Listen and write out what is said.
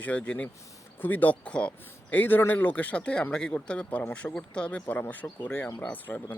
বিষয়ে যিনি খুবই দক্ষ, এই ধরনের লোকের সাথে আমরা কি করতে হবে? পরামর্শ করতে হবে। পরামর্শ করে আমরা আশ্রয় আবেদন।